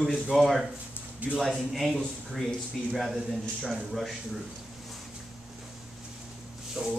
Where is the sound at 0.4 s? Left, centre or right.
Centre.